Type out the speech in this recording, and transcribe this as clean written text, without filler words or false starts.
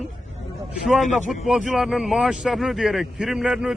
Şu anda futbolcularının maaşlarını ödeyerek, primlerini